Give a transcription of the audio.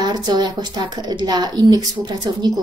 Bardzo jakoś tak dla innych współpracowników.